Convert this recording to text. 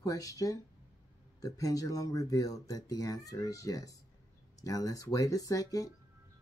Question. The pendulum revealed that the answer is yes. Now let's wait a second.